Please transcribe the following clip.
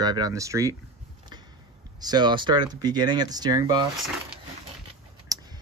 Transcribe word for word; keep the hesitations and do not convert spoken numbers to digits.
Drive it on the street. So I'll start at the beginning at the steering box.